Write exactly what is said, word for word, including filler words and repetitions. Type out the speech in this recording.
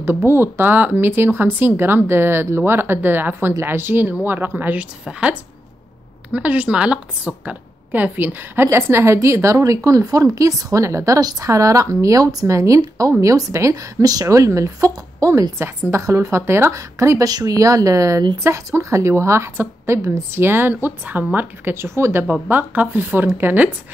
مضبوطة، مئتين وخمسين غرام د الورق، عفوا، العجين المورق مع جوج تفاحات مع جوج معالق السكر كافيين. هاد الأثناء هادي ضروري يكون الفرن كيسخن على درجه حرارة مية وثمانين أو مية وسبعين، مشعول من الفوق ومن التحت. ندخلوا الفطيره قريبه شوية لتحت ونخليوها حتى تطيب مزيان وتحمر. كيف كتشوفوا دابا باقا في الفرن كانت.